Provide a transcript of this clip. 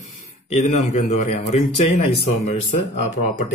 ഇതിന് നമുക്ക് എന്ത് പറയാം? Ring chain isomers ആ പ്രോപ്പർട്ടി.